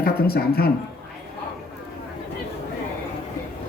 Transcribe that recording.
ครับทั้งสามท่าน